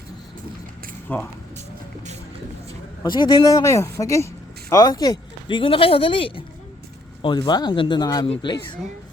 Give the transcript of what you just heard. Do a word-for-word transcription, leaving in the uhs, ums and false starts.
Oh. O sige, din na kayo. Okay. Oh, okay. Ligo na kayo, dali. Oh, di ba? Ang ganda ng aming place. Oh.